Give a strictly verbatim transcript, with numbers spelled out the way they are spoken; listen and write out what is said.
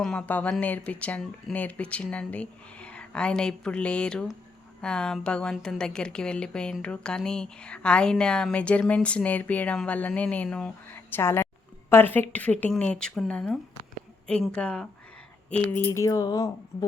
మా పవన్ నేర్పించాను నేర్పించిండండి. ఆయన ఇప్పుడు లేరు, భగవంతుని దగ్గరికి వెళ్ళిపోయిండ్రు. కానీ ఆయన మెజర్మెంట్స్ నేర్పించడం వల్లనే నేను చాలా పర్ఫెక్ట్ ఫిట్టింగ్ నేర్చుకున్నాను. ఇంకా ఈ వీడియో.